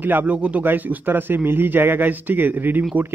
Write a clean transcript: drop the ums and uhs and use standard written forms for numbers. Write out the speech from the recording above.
के लिए आप लोगों को तो गाइस उस तरह से मिल ही जाएगा गाइस, ठीक है। रिडीम कोड के।